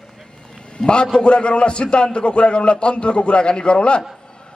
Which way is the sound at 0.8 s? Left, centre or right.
Centre.